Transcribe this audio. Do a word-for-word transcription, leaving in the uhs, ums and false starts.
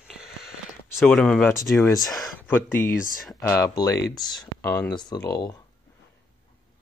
So what I'm about to do is put these uh, blades on this little